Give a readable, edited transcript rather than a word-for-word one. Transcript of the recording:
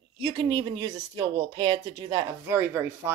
You can even use a steel wool pad to do that, a very, very fine.